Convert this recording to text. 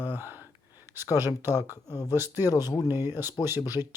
скажімо так, вести розгульний спосіб життя.